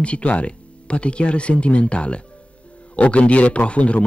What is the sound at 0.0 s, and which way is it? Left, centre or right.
Speech, left.